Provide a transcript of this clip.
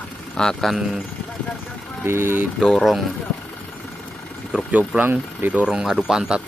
Akan didorong truk jomplang, didorong adu pantat.